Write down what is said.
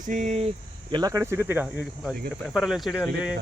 ಎಲ್ಲ ಕಡೆ ಸಿಗುತ್ತೆ ಈಗ FRL LCD ಅಲ್ಲಿ.